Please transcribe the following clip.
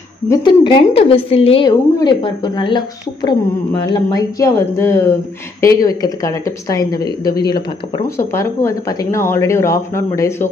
Within 2 விசிலே உங்களுடைய பருப்பு நல்லா சூப்பராக நல்லா மையாக வந்து வேக வைக்கிறதுக்கான டிப்ஸ் தான் இந்த வீடியோவில் பார்க்க போகிறோம். ஸோ பருப்பு வந்து பார்த்திங்கன்னா ஆல்ரெடி ஒரு 1/2 அன் ஹவர் முன்னாடியே சோக்.